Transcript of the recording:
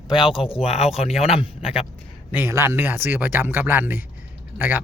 ไปเอาข้าวคั่วเอาข้าวเหนียวนำนะครับ นี่ร้านเนื้อซื้อประจำครับร้านนี้ นะครับ